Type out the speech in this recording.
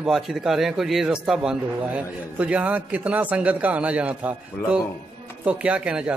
बातचीत कर रहे हैं कि ये रास्ता बंद हुआ है, तो यहाँ कितना संगत का आना जाना था, तो क्या कहना चाहते?